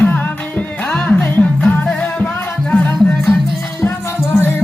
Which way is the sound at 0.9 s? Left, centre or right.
Left.